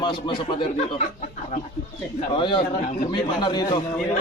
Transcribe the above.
Pumasok na sa pader dito. Ayun, lumipat na rito.